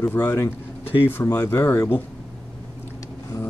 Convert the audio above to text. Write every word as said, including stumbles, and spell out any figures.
Of writing t for my variable. Uh,